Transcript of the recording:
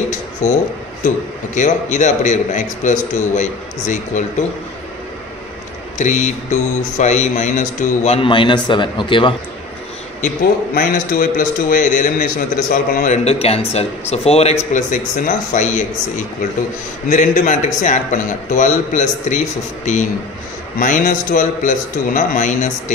8 4 2. ஓகேவா? இது அப்படி இருக்கட்டும். X plus 2y is equal to 3 2 5 minus 2 1 minus 7. ஓகேவா? இப்போது minus 2y plus 2y, இது எலிமினேஷன் மெத்தடை சால்வ் பண்ணாமல் ரெண்டும் cancel. So 4x plus எக்ஸ்னா 5x equal to இந்த ரெண்டு மேட்ரிக்ஸையும் ஆட் பண்ணுங்கள். 12 plus 3 15, minus 12 plus 2னா minus.